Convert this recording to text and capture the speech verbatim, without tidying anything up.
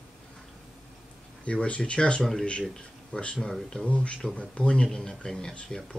И вот сейчас он лежит в основе того, что мы поняли наконец, я понял.